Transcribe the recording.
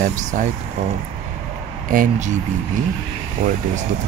Website of NGBB or the